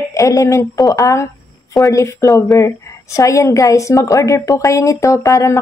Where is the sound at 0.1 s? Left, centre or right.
Left.